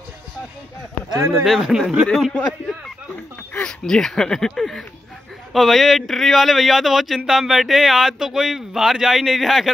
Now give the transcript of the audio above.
जी। और भैया ट्री वाले भैया तो बहुत चिंता में बैठे हैं, आज तो कोई बाहर जा ही नहीं रहा।